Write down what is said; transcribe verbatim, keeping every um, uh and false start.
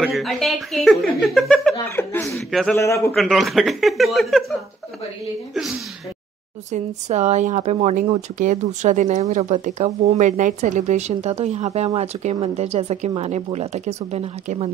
Attack के। कैसा लग रहा है आपको कंट्रोल करके? बहुत अच्छा। तो बरी ले जाए। तो सिंस यहाँ पे मॉर्निंग हो चुकी है, दूसरा दिन है मेरा बर्थडे का, वो मिडनाइट सेलिब्रेशन था। तो यहाँ पे हम आ चुके हैं मंदिर, जैसा कि माँ ने बोला था कि सुबह नहा के मंदिर।